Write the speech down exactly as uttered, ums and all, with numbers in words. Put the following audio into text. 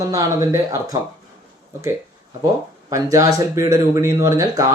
എന്നാണ് അതിന്റെ അർത്ഥം. ഓക്കെ, അപ്പോൾ പഞ്ചാശൽ പീഠ രൂപിണി എന്ന് പറഞ്ഞാൽ.